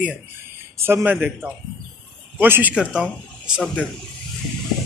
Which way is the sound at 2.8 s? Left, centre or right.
Centre.